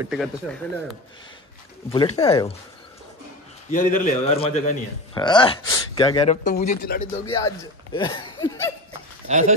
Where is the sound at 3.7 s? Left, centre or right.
Left.